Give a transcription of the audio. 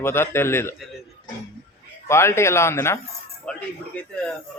పోతా తెలీదు. తెలియదు. క్వాలిటీ ఎలా ఉందినా? క్వాలిటీ ఇప్పటికైతే.